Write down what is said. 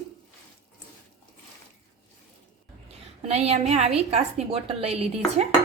અને અહીંયા મેં આવી કાચની બોટલ લઈ લીધી છે.